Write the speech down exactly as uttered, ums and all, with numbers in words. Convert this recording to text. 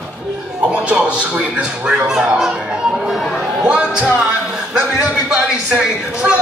I want y'all to scream this real loud, man. One time, let me everybody say,